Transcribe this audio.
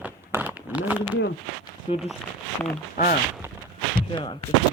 Ben gidiyorum. Dur dur. Ha. Şöyle arkadaşlar.